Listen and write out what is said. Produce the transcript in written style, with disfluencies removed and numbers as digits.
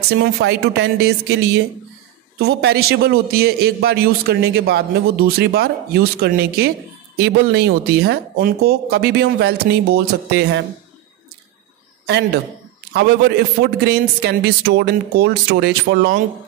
Maximum 5 to 10 days के लिए, तो वो पेरिशेबल होती है। एक बार यूज़ करने के बाद में वो दूसरी बार यूज़ करने के एबल नहीं होती है, उनको कभी भी हम वेल्थ नहीं बोल सकते हैं। And however, if food grains can be stored in cold storage for long